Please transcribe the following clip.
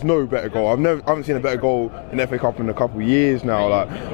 No better goal. I haven't seen a better goal in the FA Cup in a couple of years now. Like,